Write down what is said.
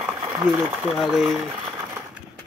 ये देखो आ गए।